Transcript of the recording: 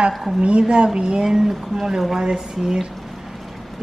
Comida bien, ¿cómo le voy a decir?